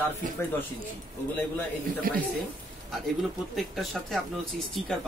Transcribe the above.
4 feet by 10 ইঞ্চি। ওগুলো এগুলো এই দুইটা প্রাইস সেম। আর এগুলো প্রত্যেকটার সাথে আপনি হচ্ছে স্টিকার।